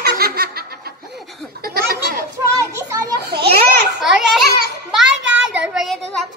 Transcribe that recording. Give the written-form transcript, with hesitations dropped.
You want me to try this on your face? Yes. Okay. Bye guys. Don't forget to subscribe.